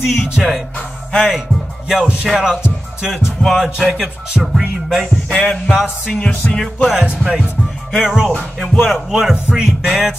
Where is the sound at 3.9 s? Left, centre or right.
Centre.